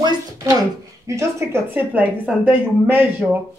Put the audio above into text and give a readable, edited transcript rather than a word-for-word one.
Waist point, you just take your tape like this and then you measure.